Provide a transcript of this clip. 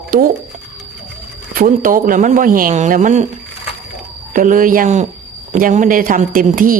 ตุ๊ ฝนตกแล้วมันบ่แห้ง แล้วมันก็เลยยังไม่ได้ทำเต็มที่